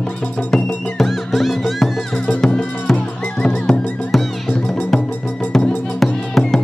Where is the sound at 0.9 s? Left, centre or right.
Centre.